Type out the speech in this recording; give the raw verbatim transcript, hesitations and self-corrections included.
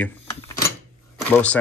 Low